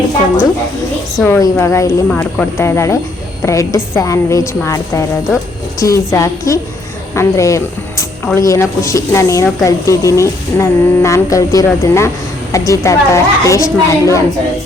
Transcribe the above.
ಮಾಡಿಕೊಂಡು. ಸೊ ಇವಾಗ ಇಲ್ಲಿ ಮಾಡಿಕೊಡ್ತಾ ಇದ್ದಾಳೆ. ಬ್ರೆಡ್ ಸ್ಯಾಂಡ್ವಿಚ್ ಮಾಡ್ತಾ ಇರೋದು ಚೀಸ್ ಹಾಕಿ. ಅಂದರೆ ಅವಳಿಗೇನೋ ಖುಷಿ, ನಾನೇನೋ ಕಲ್ತಿದ್ದೀನಿ, ನಾನು ಕಲ್ತಿರೋದನ್ನು ಅಜ್ಜಿ ತಾತ ಟೇಸ್ಟ್ ಮಾಡಲಿ ಅಂತ.